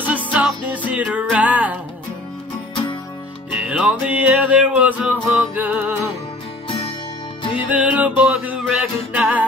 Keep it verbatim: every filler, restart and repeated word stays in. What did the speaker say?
A softness in her eyes, and on the air there was a hunger even a boy could recognize.